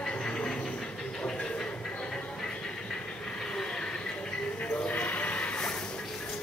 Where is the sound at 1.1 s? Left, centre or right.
Centre.